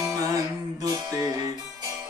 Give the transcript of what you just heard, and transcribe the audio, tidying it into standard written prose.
Amándote.